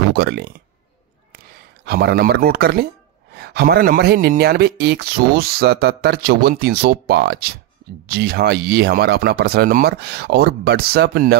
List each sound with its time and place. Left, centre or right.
0.1 s speech: right
1.9 s speech: right